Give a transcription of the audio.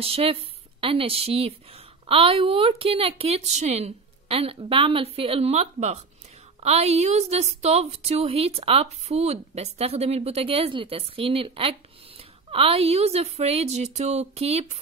Chef، أنا شيف. I work in a kitchen، أنا بعمل في المطبخ. I use the stove to heat up food، بستخدم البوتاجاز لتسخين الأكل. I use a fridge to keep.